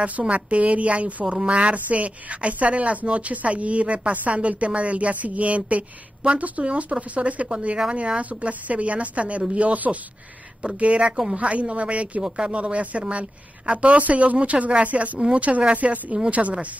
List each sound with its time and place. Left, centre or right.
0.2 s a woman's voice: right
8.2 s a woman's voice: right